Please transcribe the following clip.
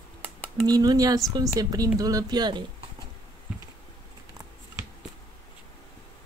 Minuni ascunse prin dulăpioare.